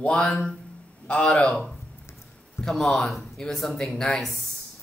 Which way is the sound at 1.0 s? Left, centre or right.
Left.